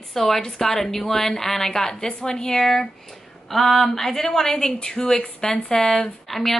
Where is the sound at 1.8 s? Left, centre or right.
Left.